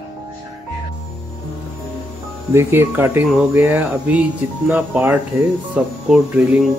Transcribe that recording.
देखिए कटिंग हो गया है। अभी जितना पार्ट है सबको ड्रिलिंग।